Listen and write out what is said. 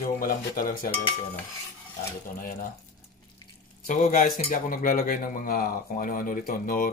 Yung malambot talaga siya guys. Ayan o. Luto na yan ha. So guys, hindi ako naglalagay ng mga kung ano-ano dito. No.